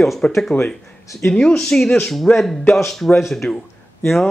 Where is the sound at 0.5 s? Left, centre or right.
Left.